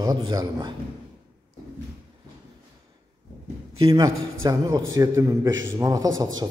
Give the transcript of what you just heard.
Düzəlmə. Qiymət cəmi 37.500 manata satışa.